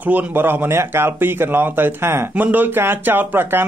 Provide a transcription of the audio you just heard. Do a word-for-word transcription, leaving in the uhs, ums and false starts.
ខ្លួនបុរសម្នាក់កាលពីកន្លងទៅថា មិនដូចការចោទប្រកាន់។